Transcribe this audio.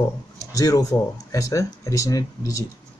04 as a additional digit.